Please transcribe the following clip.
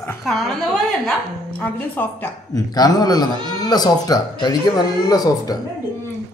കാണുന്ന പോലെയല്ല, അതിലും സോഫ്റ്റാ. കാണുന്ന പോലെയല്ല, നല്ല സോഫ്റ്റാ. കഴിക്കാൻ നല്ല സോഫ്റ്റാ.